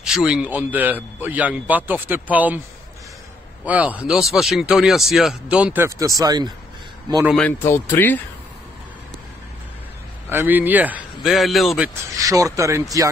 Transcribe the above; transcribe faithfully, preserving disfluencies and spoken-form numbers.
Chewing on the young bud of the palm. Well, those Washingtonias here don't have the sign monumental tree. I mean, yeah, they're a little bit shorter and young.